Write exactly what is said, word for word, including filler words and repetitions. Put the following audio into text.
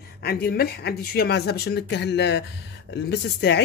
عندي الملح، عندي شوية مازا باش نكه المبسس تاعي.